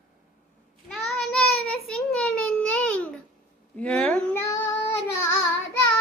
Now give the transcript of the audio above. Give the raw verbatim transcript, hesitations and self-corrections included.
No, no, singing. Yeah. No, no, no.